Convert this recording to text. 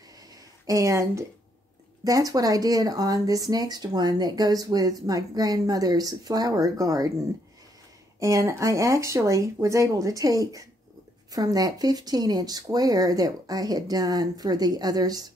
And that's what I did on this next one that goes with my grandmother's flower garden. And I actually was able to take from that 15-inch square that I had done for the other